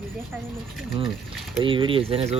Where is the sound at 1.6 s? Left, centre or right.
Centre.